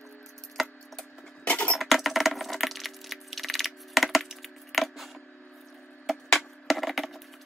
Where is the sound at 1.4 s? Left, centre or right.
Left.